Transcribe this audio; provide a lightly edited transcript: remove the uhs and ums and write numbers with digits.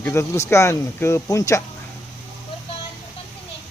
Kita teruskan ke puncak.